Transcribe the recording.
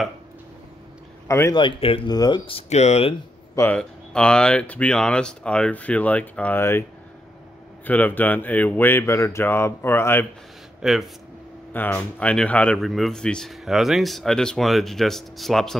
I mean, like, it looks good, but to be honest, I feel like I could have done a way better job, or if I knew how to remove these housings. I just wanted to just slap some.